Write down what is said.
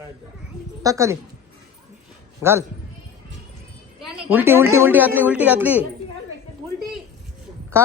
टाक खाली, घाल. उलटी उलटी उलटी घातली, उलटी घातली. उलटी.